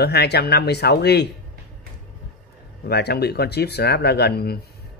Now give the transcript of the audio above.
256 GB và trang bị con chip Snapdragon.